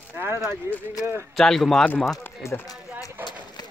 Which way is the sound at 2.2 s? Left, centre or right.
Left.